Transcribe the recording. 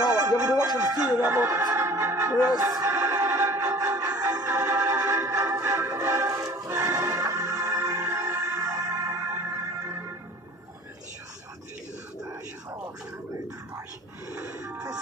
Я буду в вашем стиле работать. Раз. Сейчас смотрите сюда, сейчас.